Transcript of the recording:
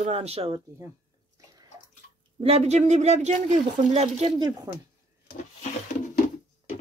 Van şewitî. Bila bicemdî bila bicemdî bixwin bila bicemdî bixwin.